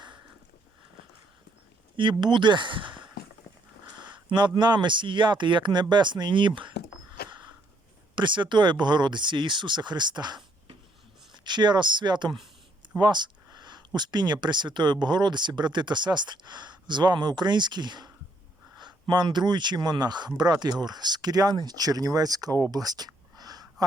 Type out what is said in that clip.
І буде над нами сіяти, як небесний ніб Пресвятої Богородиці Ісуса Христа. Ще раз святом вас, Успіння Пресвятої Богородиці, брати та сестри, з вами український мандруючий монах, брат Єгор з Киряни, Чернівецька область.